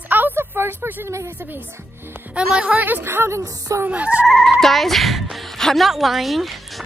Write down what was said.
I was the first person to make it to base, and my heart is pounding so much. Guys, I'm not lying.